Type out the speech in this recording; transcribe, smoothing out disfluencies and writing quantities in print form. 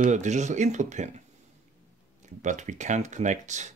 A digital input pin, but we can't connect